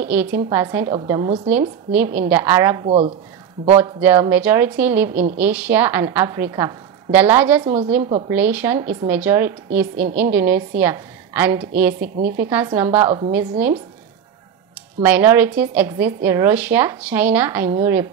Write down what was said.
18% of the Muslims live in the Arab world, but the majority live in Asia and Africa. The largest Muslim population is in Indonesia, and a significant number of Muslims minorities exist in Russia, China, and Europe.